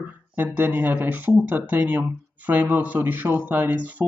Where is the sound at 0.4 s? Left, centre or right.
Right.